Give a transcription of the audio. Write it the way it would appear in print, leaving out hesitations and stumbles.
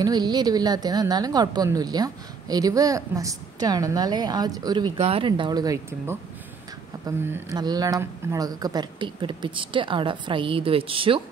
വലിയ എരിവില്ലാത്തതാണ്, എന്നാലും കുഴപ്പമൊന്നുമില്ല. എരിവ് മസ്റ്റാണ്, എന്നാലേ ആ ഒരു വികാരം ഉണ്ടാവുള്ളൂ കഴിക്കുമ്പോൾ. അപ്പം നല്ലോണം മുളകൊക്കെ പുരട്ടി പിടിപ്പിച്ചിട്ട് അവിടെ ഫ്രൈ ചെയ്ത് വെച്ചു.